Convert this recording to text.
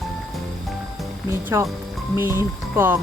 มีช่อมีฟอง